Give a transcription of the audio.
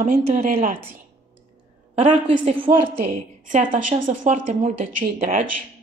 În relații. Racul se atașează foarte mult de cei dragi.